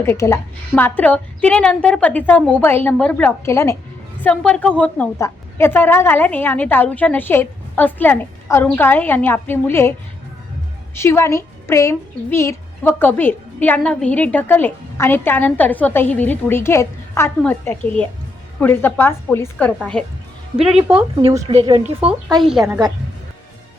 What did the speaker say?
केला. मात्र तिने नंतर पतीचा mobile number block केल्याने संपर्क होत नव्हता. याचा राग आल्याने आणि दारूच्या नशेत असल्याने अरुण काळे यांनी आपली मुले शिवानी, प्रेम, वीर व कबीर यांना विहिरीत ढकलले आणि त्यानंतर स्वतःही विहिरीत उडी घेत आत्महत्या केली आहे. पुढील तपास पोलीस करत आहेत. Bureau report, News Today 24, Ahilyanagar.